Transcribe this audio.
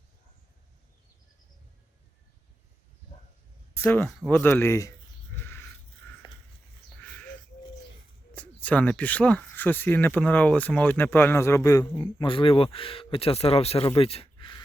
Це водолей. Ця не пішла, щось їй не понравилося, мабуть, неправильно зробив, можливо, хоча старався робити.